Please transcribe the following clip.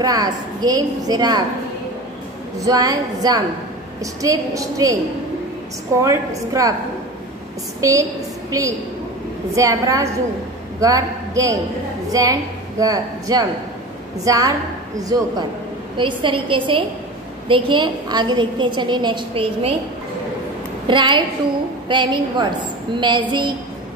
Grass, game, giraffe, joy, jump, strip, string, scold, scrub, spell, split, zebra, zoo, girl, gang, gent, jump, jar, joker. तो इस तरीके से देखिए, आगे देखते हैं, चलिए नेक्स्ट पेज में। Write two rhyming words, magic.